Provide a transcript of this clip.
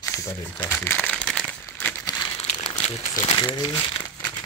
Kita dikasih. It's okay.